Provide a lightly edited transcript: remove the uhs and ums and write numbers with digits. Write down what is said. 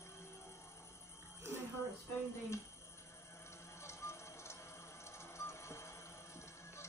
My heart's pounding.